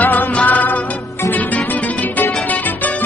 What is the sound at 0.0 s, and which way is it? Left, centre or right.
Music, left.